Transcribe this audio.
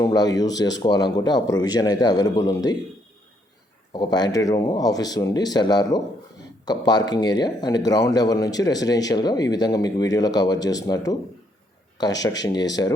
Room లాగా use చేసుకోవాలనుకుంటే ఆ ప్రొవిజన్ అయితే అవైలబుల్ ఉంది. ఒక pantry room, office ఉంది. సెల్లార్లో parking area and ground level నుంచి రెసిడెన్షియల్గా ఈ విధంగా మీకు వీడియోలో కవర్ చేస్తున్నట్టు కన్స్ట్రక్షన్ చేశారు.